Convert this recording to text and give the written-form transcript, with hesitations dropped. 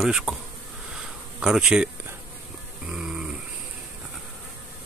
Крышку. Короче,